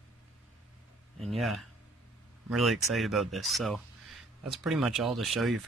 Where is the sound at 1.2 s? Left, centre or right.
Centre.